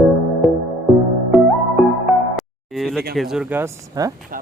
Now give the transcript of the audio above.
এই হলো খেজুর গাছ। হ্যাঁ।